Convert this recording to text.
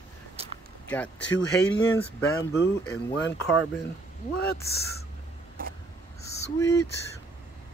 Got two Haitians, bamboo, and one carbon. What? Sweet.